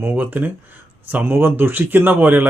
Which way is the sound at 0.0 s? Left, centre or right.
Right.